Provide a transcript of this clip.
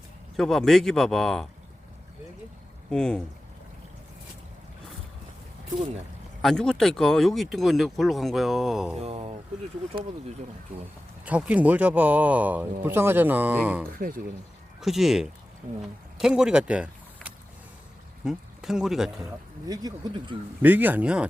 저 봐, 메기 봐봐. 메기? 어. 죽었네. 안 죽었다니까. 여기 있던 거 내가 골로 간 거야. 야, 근데 저거 잡아도 되잖아, 저거. 잡긴 뭘 잡아. 불쌍하잖아. 메기 크네, 저거는. 그지? 응. 탱고리 같대. 응? 탱고리 같아. 메기가 근데 저 메기 아니야.